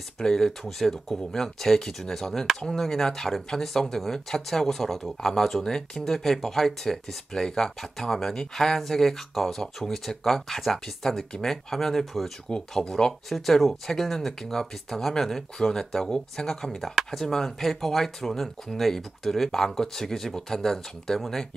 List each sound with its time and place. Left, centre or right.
0.2 s speech: centre
12.5 s speech: left
13.3 s speech: centre